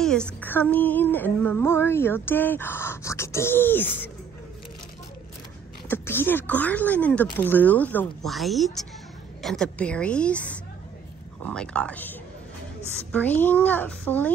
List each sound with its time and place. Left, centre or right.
0.0 s speech: centre
5.9 s speech: centre